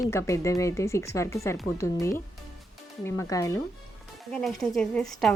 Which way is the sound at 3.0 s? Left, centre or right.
Centre.